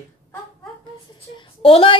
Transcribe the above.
Olay.